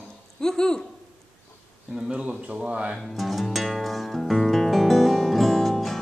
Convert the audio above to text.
Woohoo! In the middle of July.